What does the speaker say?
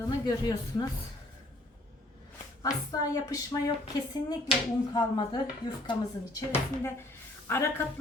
Görüyorsunuz. Asla yapışma yok. Kesinlikle un kalmadı yufkamızın içerisinde. Ara.